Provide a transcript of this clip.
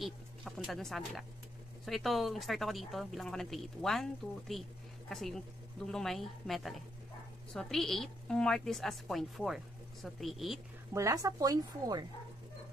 8 papunta dun sa kabila. So, ito, start ako dito, bilang ako ng 3 8. 1, 2, 3. Kasi yung dulo may metal eh. So, 3 8, mark this as 0.4. So, 3 8, mula sa 0.4.